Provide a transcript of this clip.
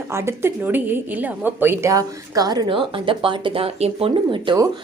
அடுத்த நொடியே இல்லாம போயிட்டா. காரணம் அந்த பாட்டு தான். என் பொண்ணு மட்டும்.